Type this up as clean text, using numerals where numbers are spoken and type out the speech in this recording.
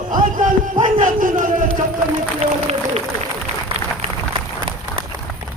ఆచారం పని చేస్తున్నారు చెప్తాను.